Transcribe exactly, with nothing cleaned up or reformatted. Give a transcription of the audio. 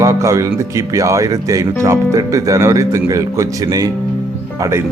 மலாக்காவிலிருந்து கிபி ஆயிரத்தி ஐநூற்றி நாற்பத்தி எட்டு ஜனவரி திங்கள் கொச்சினை அடைந்தார்.